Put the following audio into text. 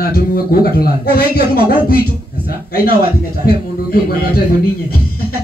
Natũmiwe kũu Katũlanĩ. Ũwengi ũtũma kũu kwitũ. Asa. Ngai na ũathime tata. Ve mũndũ ũngĩ ũkwenda ũtethyo ninye.